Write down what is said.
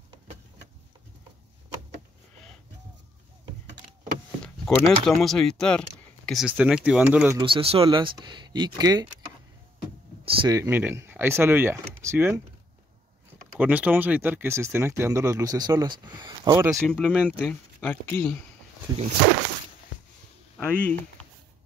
Con esto vamos a evitar que se estén activando las luces solas y que se... Miren, ahí salió ya, ¿sí ven? Con esto vamos a evitar que se estén activando las luces solas. Ahora simplemente aquí, fíjense, ahí.